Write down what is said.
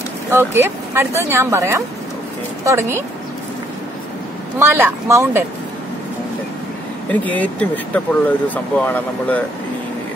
Okay, അടുത്തത് ഞാൻ പറയാം. തുടങ്ങി. മല, മൗണ്ടൻ. എനിക്ക് ഏറ്റവും ഇഷ്ടമുള്ള ഒരു സംഭവമാണ് നമ്മൾ ഈ